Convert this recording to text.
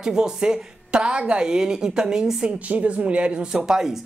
Que você traga ele e também incentive as mulheres no seu país.